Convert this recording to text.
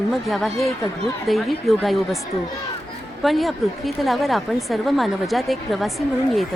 जन्म घ्यावा हे एक अद्भुत दैवी योगायोग असतो. पण या पृथ्वीतलावर आपण सर्व मानवजात एक प्रवासी म्हणून येत.